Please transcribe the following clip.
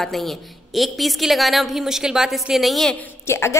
नहीं है। एक पीस की लगाना भी मुश्किल बात इसलिए नहीं है कि अगर।